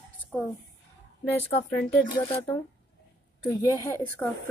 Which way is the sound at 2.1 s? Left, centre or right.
Left.